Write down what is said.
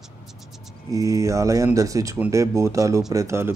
ఈ ఆలయాన్ని దర్శించుకుంటే భూతాలు ప్రేతాలు.